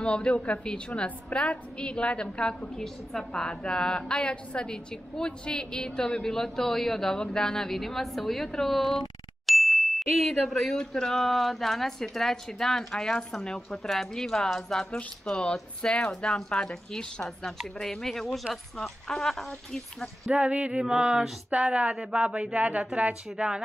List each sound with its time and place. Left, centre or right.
0.0 s a woman's voice: left
3.1 s ding: centre
20.3 s speech: right
23.3 s speech: centre